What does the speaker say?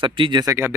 सब चीज़, जैसा कि आप।